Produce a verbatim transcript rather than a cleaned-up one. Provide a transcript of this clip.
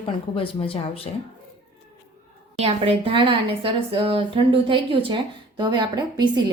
પણ ખૂબ જ મજા આવશે. અહીં આપણે ધાણા અને સરસ ઠંડુ થઈ ગયું છે, તો હવે આપણે પીસી.